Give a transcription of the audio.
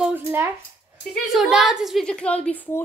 Goes left. So now this video can only be 4.